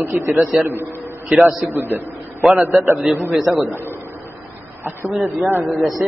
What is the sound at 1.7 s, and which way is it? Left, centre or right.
Speech, right.